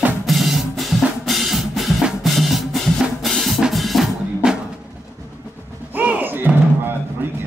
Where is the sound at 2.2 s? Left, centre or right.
Centre.